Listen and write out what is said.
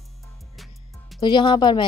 तो यहाँ पर मैं।